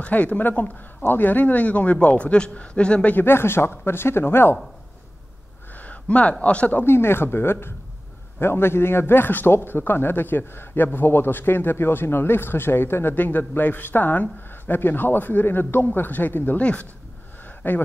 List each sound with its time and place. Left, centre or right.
0.0 s speech: left
3.3 s a man's voice: left
5.8 s a sound: left
6.4 s speech: left
6.9 s a man's voice: left
17.6 s a man's voice: left